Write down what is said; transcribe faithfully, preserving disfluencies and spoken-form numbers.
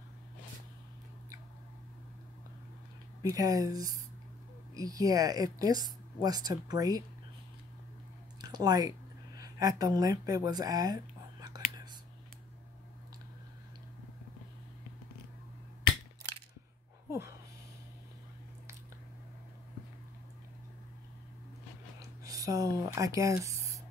Because, yeah, if this was to break, like at the length it was at, oh my goodness. Whew. So I guess